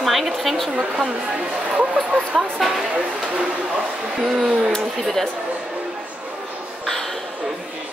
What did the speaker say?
Mein Getränk schon bekommen. Kokosnusswasser. Ich liebe das.